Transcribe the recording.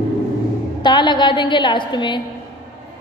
ता लगा देंगे लास्ट में।